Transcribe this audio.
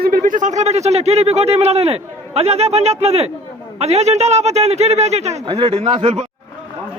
పిలిపించి సంతకం పెట్టించండి. టీడీపీ కోటి ఏమన్నాడని అది అదే పని చేస్తున్నది. అది ఏజెంటా లేకపోతే టీడీపీ ఏజెంట్? అంజిరెడ్డి నా సెల్.